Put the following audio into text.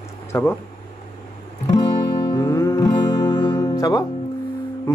চাব। চাব।